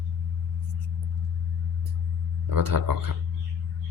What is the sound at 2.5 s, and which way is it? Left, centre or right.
Speech, right.